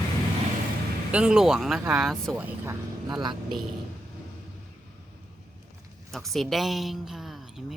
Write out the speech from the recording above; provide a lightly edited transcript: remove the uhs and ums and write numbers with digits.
เรื่องหลวงนะคะ สวยค่ะ น่ารักดี ดอกสีแดงค่ะ เห็นไหม